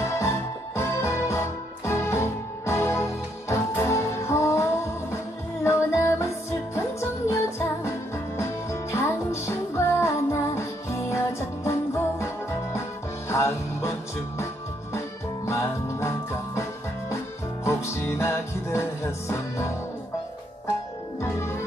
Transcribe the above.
홀로 남은 슬픈 정류장, 당신과 나 헤어졌던 곳. 한 번쯤 만날까 혹시나 기대했었네.